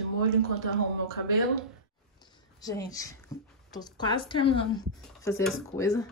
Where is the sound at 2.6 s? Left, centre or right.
Centre.